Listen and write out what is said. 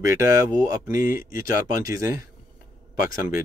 बेटा है वो अपनी ये 4-5 चीज़ें पाकिस्तान भेज।